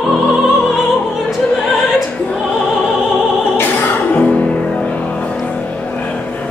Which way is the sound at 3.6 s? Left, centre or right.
Left.